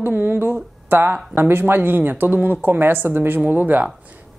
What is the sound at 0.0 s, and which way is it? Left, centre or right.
Speech, right.